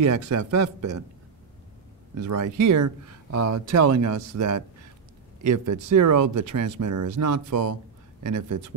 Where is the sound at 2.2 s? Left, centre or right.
Right.